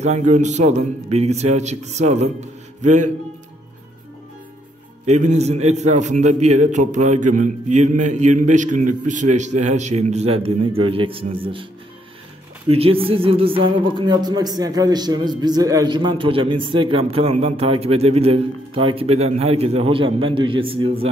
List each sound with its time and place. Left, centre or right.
0.0 s a man's voice: right
5.0 s speech: right
12.6 s speech: right